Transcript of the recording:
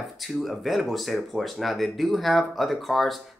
Two available SATA ports. Now they do have other cards.